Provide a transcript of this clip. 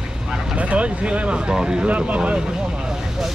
来多一千个嘛。 2包二，2包二。